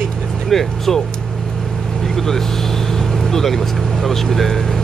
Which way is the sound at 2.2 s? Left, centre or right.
Centre.